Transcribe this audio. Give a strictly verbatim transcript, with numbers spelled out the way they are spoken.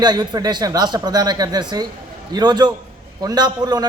Youth federation రాష్ట్ర ప్రధాన కార్యదర్శి. ఈరోజు కొండాపూర్లో ఉన్న.